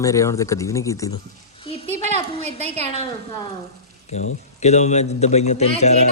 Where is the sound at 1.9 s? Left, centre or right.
Right.